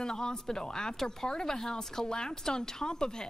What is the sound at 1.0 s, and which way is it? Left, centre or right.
Speech, centre.